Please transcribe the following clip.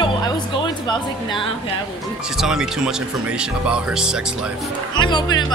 I was going to, but I was like, nah, okay, I won't. She's telling me too much information about her sex life. I'm open about.